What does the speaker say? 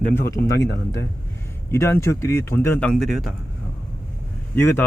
냄새가 좀 나긴 나는데 이러한 지역들이 돈 되는 땅들이에요 다. 이게 다.